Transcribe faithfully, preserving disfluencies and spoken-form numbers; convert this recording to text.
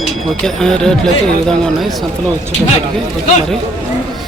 Okay, ఆ, రేట్లు అయితే ఈ విధంగా ఉన్నాయి సంతలో వచ్చేటప్పటికి. ఓకే మరి.